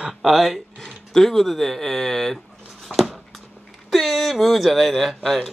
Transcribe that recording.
はい。ということで、テームじゃないね。はい。